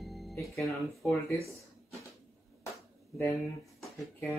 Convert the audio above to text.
You can unfold this, then you can